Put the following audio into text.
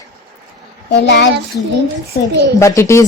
A large green squirrel. But it is.